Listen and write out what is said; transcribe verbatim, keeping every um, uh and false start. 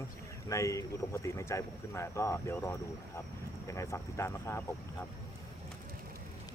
ในอุดมคติในใจผมขึ้นมาก็เดี๋ยวรอดูนะครับ ยังไงฝากติดตามนะครับขอบคุณครับ